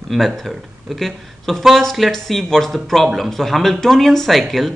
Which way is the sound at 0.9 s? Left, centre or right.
Centre.